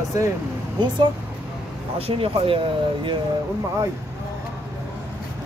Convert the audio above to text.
مقاسين بوصه عشان يقول معايا.